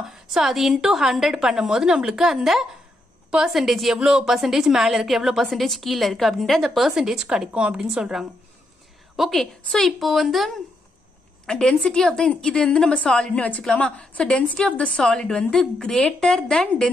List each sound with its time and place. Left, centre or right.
0.1 s a woman's voice: centre
3.5 s a woman's voice: centre
7.2 s a woman's voice: centre
9.1 s a woman's voice: centre
11.4 s a woman's voice: centre